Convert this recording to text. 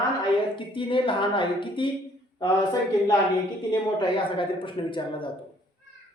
आयत कितीने लहान आहे, किती संख्येने लहान आहे, कितीने मोठा आहे, असा काहीतरी प्रश्न विचारला जातो.